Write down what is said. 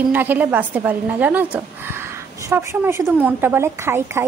না খেলে বাঁচতে পারি না, জানো তো। সব সময় শুধু মনটা বলে খাই খাই।